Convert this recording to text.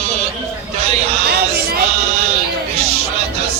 వినాయకుడు.